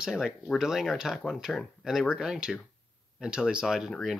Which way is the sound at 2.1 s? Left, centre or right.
Centre.